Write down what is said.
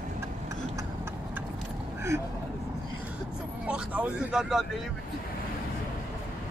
Sofort auseinandernehmen.